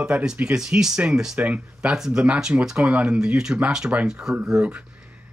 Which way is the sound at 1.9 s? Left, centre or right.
Centre.